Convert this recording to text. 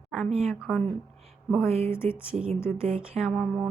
আমি এখন ভয়েস দিচ্ছি, কিন্তু দেখে আমার মন।